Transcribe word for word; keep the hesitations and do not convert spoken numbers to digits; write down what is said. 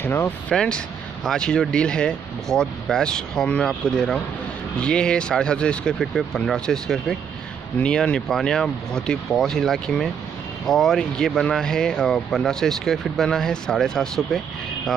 है ना फ्रेंड्स, आज की जो डील है बहुत बेस्ट होम मैं आपको दे रहा हूँ। ये है साढ़े सात सौ स्क्वायर फीट पे पंद्रह सौ square feet, near Nipania, बहुत ही पॉश इलाके में। और ये बना है पंद्रह सौ स्क्वायर फीट बना है साढ़े सात सौ पे।